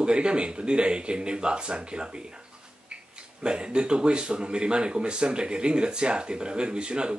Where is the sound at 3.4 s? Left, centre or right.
Right.